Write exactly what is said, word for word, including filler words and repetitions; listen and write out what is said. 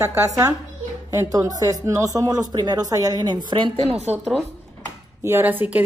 Casa. Entonces no somos los primeros, hay alguien enfrente de nosotros. Y ahora sí que